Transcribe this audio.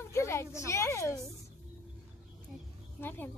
Look at you. My pants.